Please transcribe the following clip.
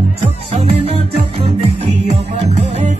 চোখ সরে না যত দেখি অবাক হয়ে।